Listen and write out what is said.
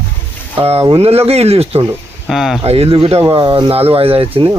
ఉన్నోళ్ళకి ఇల్లు ఇస్తుండు. ఆ ఇల్లు గిట్ట 4-5 అవుతుంది.